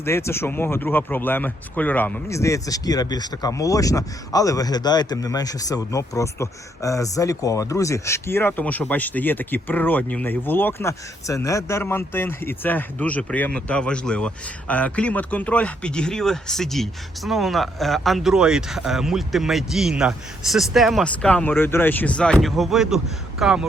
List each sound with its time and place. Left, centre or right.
0.0 s speech: centre